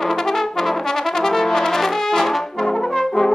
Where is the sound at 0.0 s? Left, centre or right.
Centre.